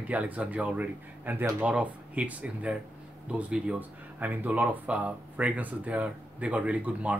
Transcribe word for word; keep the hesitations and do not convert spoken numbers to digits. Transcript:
Alexandria already, and there are a lot of hits in there, those videos. I mean, there are a lot of uh, fragrances there, they got really good marks.